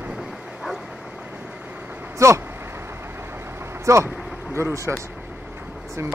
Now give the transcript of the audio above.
Co? Co? Go ruszasz?